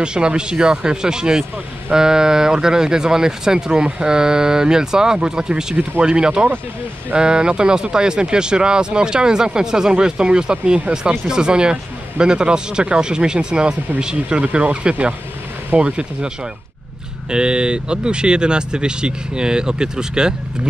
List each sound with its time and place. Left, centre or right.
0.0 s speech: right
17.3 s speech: right